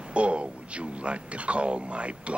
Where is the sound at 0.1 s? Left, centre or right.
Right.